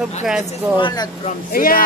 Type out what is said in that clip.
Subscribe ko. From Ayan.